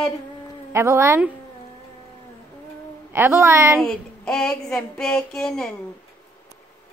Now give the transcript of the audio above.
Evelyn? Evelyn! Made eggs and bacon and.